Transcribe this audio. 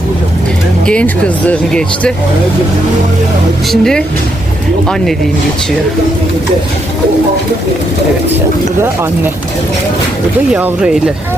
Genç kızlığım geçti. Şimdi anneliğim geçiyor. Evet, bu da anne. Bu da yavru eli.